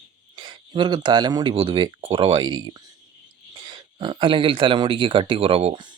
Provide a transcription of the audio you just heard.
ഇവർക്ക് തലമുടി പൊതുവെ കുറവായിരിക്കും, അല്ലെങ്കിൽ തലമുടിക്ക് കട്ടി കുറവോ.